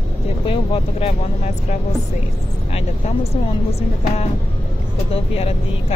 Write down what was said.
Depois eu volto gravando mais pra vocês. Ainda estamos no ônibus indo pra rodoviária de